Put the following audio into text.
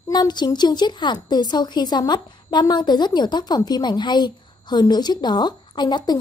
Nam chính Trương Chiết Hạn từ sau khi ra mắt đã mang tới rất nhiều tác phẩm phim ảnh hay. Hơn nữa trước đó, anh đã từng.